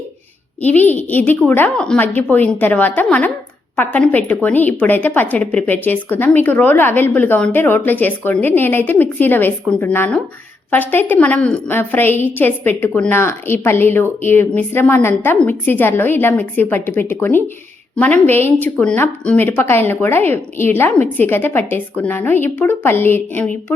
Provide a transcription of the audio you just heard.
ఇది కూడా మగ్గిపోయిన తర్వాత మనం పక్కన పెట్టుకొని ఇప్పుడైతే పచ్చడి ప్రిపేర్ చేసుకుందాం. మీకు రోలు అవైలబుల్గా ఉంటే రోట్లో చేసుకోండి, నేనైతే మిక్సీలో వేసుకుంటున్నాను. ఫస్ట్ అయితే మనం ఫ్రై చేసి పెట్టుకున్న ఈ పల్లీలు ఈ మిశ్రమాన్నంతా మిక్సీ జార్లో ఇలా మిక్సీ పట్టి పెట్టుకొని మనం వేయించుకున్న మిరపకాయలను కూడా ఇలా మిక్సీకి అయితే పట్టేసుకున్నాను. ఇప్పుడు.